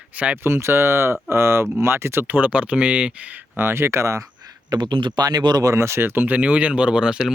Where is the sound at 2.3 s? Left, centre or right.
Right.